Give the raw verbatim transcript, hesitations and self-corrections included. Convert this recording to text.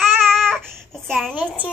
Sunny.